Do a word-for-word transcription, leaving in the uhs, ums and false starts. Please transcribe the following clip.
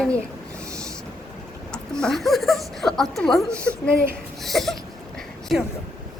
Niye? Attım ben. Attım lan. Nereye?